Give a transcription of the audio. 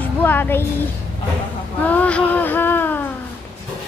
खुशबू आ गई। हा हा हा.